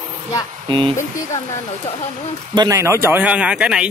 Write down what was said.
Dạ. Ừ. Bên kia còn nổi trội hơn đúng không? Bên này nổi trội hơn hả? Cái này.